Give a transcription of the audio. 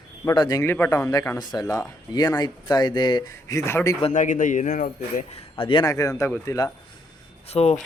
But ಆ ಜಂಗ್ಲಿ ಪಟ ಒಂದೇ ಕಾಣಿಸ್ತಾ ಇಲ್ಲ. ಏನಾಯ್ತಾ ಇದೆ ಈ ಧಾರವಾಡಿಗೆ ಬಂದಾಗಿಂದ ಏನೇನು ಆಗ್ತಿದೆ, ಅದೇನಾಗ್ತಿದೆ ಅಂತ ಗೊತ್ತಿಲ್ಲ. ಸೊ.